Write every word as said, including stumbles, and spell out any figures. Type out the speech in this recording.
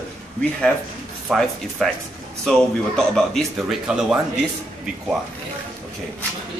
We have five effects. So we will talk about this, the red color one, this Viqua. Okay.